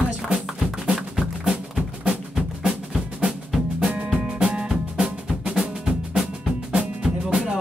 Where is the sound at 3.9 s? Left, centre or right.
Right.